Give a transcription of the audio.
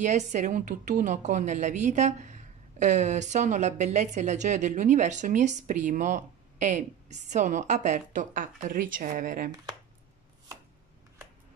Essere un tutt'uno con la vita, sono la bellezza e la gioia dell'universo, mi esprimo e sono aperto a ricevere.